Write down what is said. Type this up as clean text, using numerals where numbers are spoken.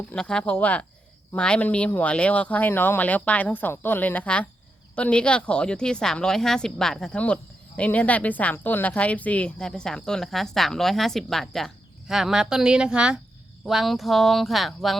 นะคะ เพราะว่าไม้มันมีหัวแล้วเขาให้น้องมาแล้วป้ายทั้งสองต้นเลยนะคะ ต้นนี้ก็ขออยู่ที่350บาทค่ะ ทั้งหมดในนี้ได้ไป3ต้นนะคะ FC ได้ไป3ต้นนะคะ350บาทจ้ะค่ะ มาต้นนี้นะคะ วังทองค่ะวัง